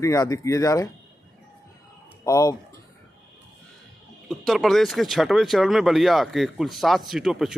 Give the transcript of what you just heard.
आदि किए जा रहे हैं। और उत्तर प्रदेश के छठवें चरण में बलिया के कुल 7 सीटों पर।